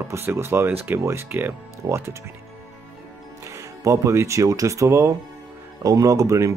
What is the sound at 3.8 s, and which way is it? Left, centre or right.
Speech, right.